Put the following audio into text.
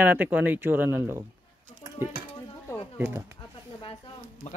Natin kung ano itsura ng loob. Dito. Apat na baso.